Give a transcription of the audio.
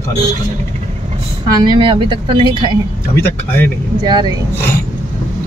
खाने में अभी तक तो नहीं खाए हैं। अभी तक खाए नहीं। जा रहे हैं।